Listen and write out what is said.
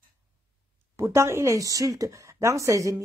Pourtant, il insulte dans ses émissions.